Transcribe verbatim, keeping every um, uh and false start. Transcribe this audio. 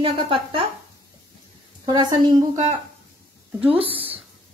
का पत्ता, थोड़ा सा नींबू का जूस।